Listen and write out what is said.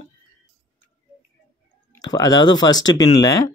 அதாவது ஃபஸ்ட்டு பின்னில்.